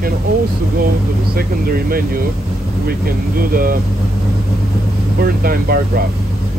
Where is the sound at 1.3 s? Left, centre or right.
Right.